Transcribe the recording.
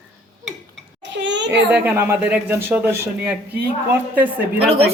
এই দেখেন আমাদের একজন সদস্য নিয়ে কি করতেছে বিড়ালটা।